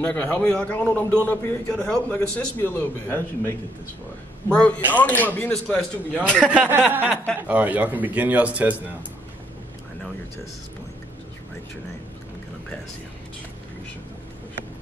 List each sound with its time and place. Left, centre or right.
0.0 s a man's voice: centre